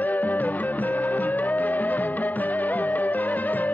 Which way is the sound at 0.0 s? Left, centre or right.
Left.